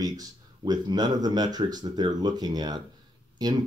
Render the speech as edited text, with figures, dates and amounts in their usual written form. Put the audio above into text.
Weeks with none of the metrics that they're looking at in.